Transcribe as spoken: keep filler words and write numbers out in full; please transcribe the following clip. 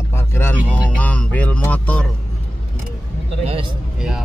Parkiran mau ngambil motor. Guys, ya.